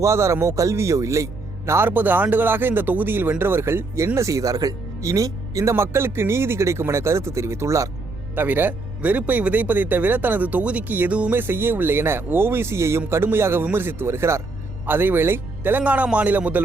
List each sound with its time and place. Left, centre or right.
0.0 s a man's voice: right
1.9 s speech: right
8.4 s speech: right
14.8 s speech: right